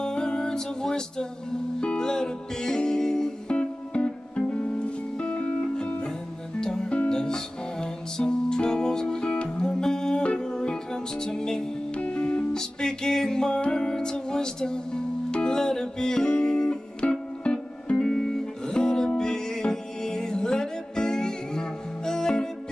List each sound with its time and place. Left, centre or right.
0.0 s music: centre
3.5 s music: left
11.9 s music: left
12.5 s music: centre
18.0 s music: centre